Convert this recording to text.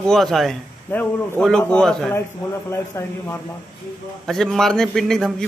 गोवा से आए हैं? नहीं, वो लोग गोवा से आए। फ्लाइट बोला, फ्लाइट से आएंगे मारना। अच्छा, मारने पीटने की धमकी।